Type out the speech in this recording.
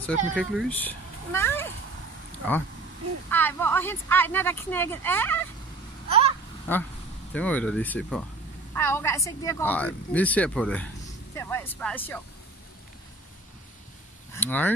Så den kan ikke lyse. Nej. Ja. Ej, hvor er hendes? Ej, den er der knækket af. Ja, det må vi da lige se på. Ej, jeg orker altså ikke lige at gå. Nej, vi ser på det. Det var altså bare sjovt. Nej.